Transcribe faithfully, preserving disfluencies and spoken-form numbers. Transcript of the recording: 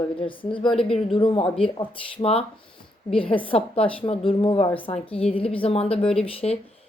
Olabilirsiniz. Böyle bir durum var. Bir atışma, bir hesaplaşma durumu var sanki. Yedili bir zamanda böyle bir şey.